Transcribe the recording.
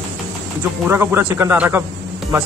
जो पूरा का पूरा चिकन रारा का।